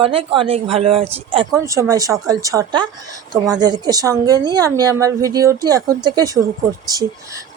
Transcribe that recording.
অনেক অনেক ভালো আছি। এখন সময় সকাল 6টা। তোমাদেরকে সঙ্গে নিয়ে আমি আমার ভিডিওটি এখন থেকে শুরু করছি।